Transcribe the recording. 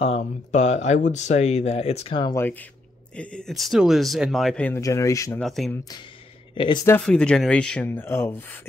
But I would say that it's kind of like, it still is, in my opinion, the generation of nothing. It's definitely the generation of